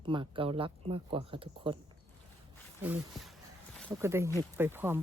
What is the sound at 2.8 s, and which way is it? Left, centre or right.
Speech, centre.